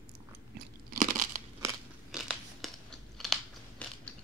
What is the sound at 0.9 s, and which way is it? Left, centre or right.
Crunch, right.